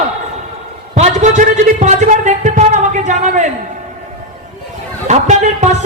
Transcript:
5 বছরে যদি 5 বার দেখতে পান আমাকে জানাবেন। আপনাদের পাশে।